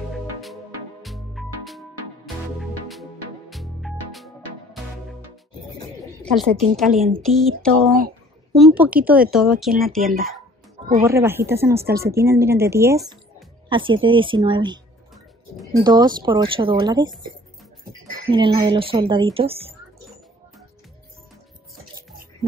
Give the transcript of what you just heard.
Calcetín calientito, un poquito de todo aquí en la tienda. Hubo rebajitas en los calcetines, miren, de 10 a 7.19. 2 por 8 dólares. Miren la de los soldaditos.